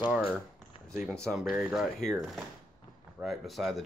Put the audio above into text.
Are. There's even some buried right here, right beside the